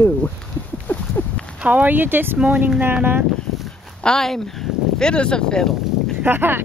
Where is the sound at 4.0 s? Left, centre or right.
Centre.